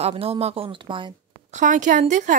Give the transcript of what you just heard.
Abunə olmağı unutmayın. Xankəndi.